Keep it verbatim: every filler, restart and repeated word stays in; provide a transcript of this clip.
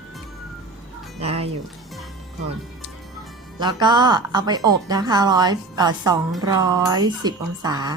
ได้อยู่ทุกคน แล้วก็เอาไปอบนะคะร้อยเอ่อสองร้อยสิบองศา